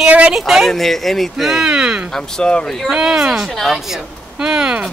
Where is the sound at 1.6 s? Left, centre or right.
Centre.